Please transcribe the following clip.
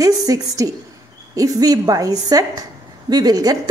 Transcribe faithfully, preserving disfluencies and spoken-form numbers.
Is sixty. If we bisect, we will get